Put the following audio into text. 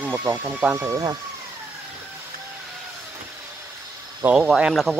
Một vòng tham quan thử ha. Gỗ của em là không.